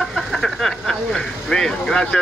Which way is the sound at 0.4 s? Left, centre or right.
Centre.